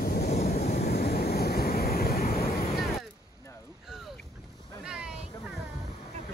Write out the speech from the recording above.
No. No. May, come.